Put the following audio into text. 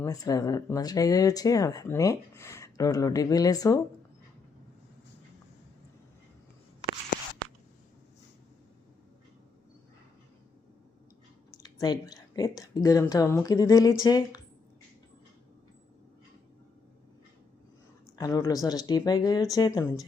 સરસ મસળાઈ ગયો છે. હવે આપણે રોટલો ટીપી લેશું. સાઈડ પર આપણે તવી ગરમ થવા મૂકી દીધેલી છે. આ રોટલો સરસ ટીપાઈ ગયો છે. તમે.